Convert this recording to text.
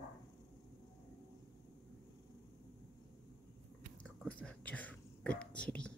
Coco's such a good kitty.